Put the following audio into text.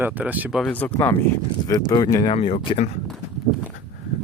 Ja teraz się bawię z oknami, z wypełnieniami okien.